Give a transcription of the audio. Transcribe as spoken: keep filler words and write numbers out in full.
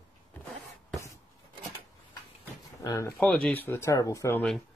And apologies for the terrible filming.